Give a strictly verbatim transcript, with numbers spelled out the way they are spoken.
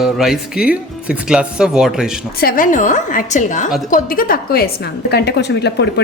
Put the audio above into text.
రైస్కి six glasses of water వేసినాం. Seven యాక్చువల్గా, కొద్దిగా తక్కువ వేసినాను, ఎందుకంటే కొంచెం ఇట్లా పొడి పొడి.